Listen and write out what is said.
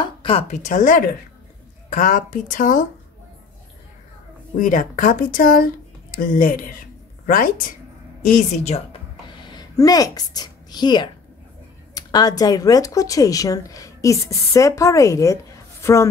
Capital letter. Capital with a capital letter, right? Easy job. Next, here, a direct quotation is separated from